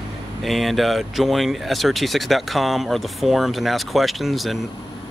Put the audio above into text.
And join SRT6.com or the forums and ask questions, and